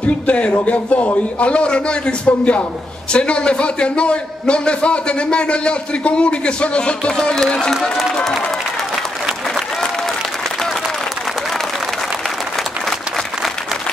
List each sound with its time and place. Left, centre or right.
0.0 s a man's voice: left; by 8.4 s centre